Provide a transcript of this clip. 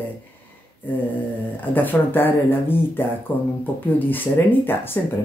ad affrontare la vita con un po' più di serenità, sempre.